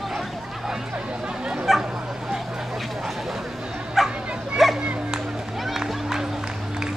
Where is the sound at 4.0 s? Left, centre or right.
Centre.